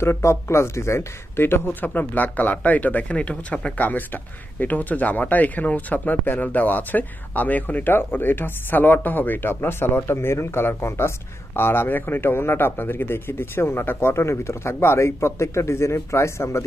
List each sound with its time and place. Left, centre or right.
0.0 s a man's voice: left
11.5 s a man's voice: left